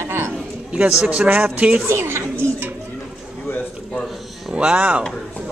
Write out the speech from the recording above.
You got 6.5 teeth? 6.5 teeth. Wow.